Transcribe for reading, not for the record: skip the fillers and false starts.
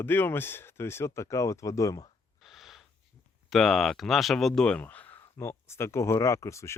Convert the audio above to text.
Дивимось, то есть от така от водойма. Так, наша водойма. Ну, з такого ракурсу.